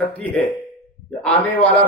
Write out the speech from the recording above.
छठी है। आने वाला।